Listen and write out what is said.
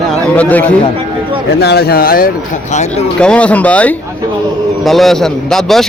আমরা দেখি। কেমন আছেন ভাই? ভালো আছেন। দাঁত বয়স?